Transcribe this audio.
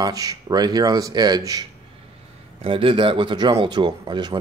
Notch right here on this edge, and I did that with the Dremel tool. I just went